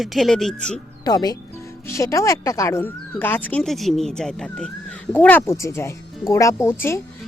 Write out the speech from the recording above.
ঢেলে দিচ্ছি টবে, সেটাও একটা কারণ। গাছ কিন্তু ঝিমিয়ে যায়, তাতে গোড়া পচে যায়, গোড়া পচে।